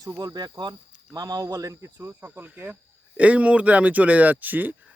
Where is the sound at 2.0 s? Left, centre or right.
Right.